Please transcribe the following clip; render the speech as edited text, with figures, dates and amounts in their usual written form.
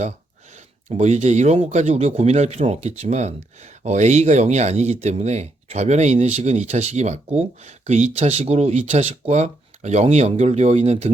뭐 이제 이런 것까지 우리가 고민할 필요는 없겠지만 a가 0이 아니기 때문에 좌변에 있는 식은 2차식이 맞고 그 2차식과 0이 연결되어 있는.